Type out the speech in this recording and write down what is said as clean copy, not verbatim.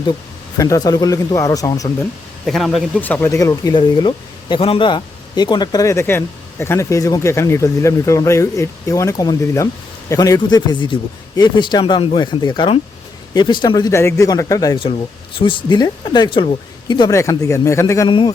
কিন্তু ফ্যানটা চালু করলে কিন্তু আরও সাউন্ড শুনবেন। এখানে আমরা কিন্তু সাপ্লাই থেকে লোড ক্লিয়ার হয়ে গেল। এখন আমরা এই কন্ডাক্টারে দেখেন এখানে ফেজ এবং এখানে নিউট্রাল দিলাম, নিউট্রাল আমরা A1-এ কমন দিয়ে দিলাম। এখন A2-তে ফেজ দিয়ে দিব। এই ফেজটা আমরা আনবো এখান থেকে, কারণ এই ফেজটা আমরা যদি ডাইরেক্ট দিয়ে কন্ডাক্টার ডাইরেক্ট চলবো, সুইচ দিলে ডাইরেক্ট চলবো, কিন্তু আমরা এখান থেকে আনবো, এখান থেকে আনবো।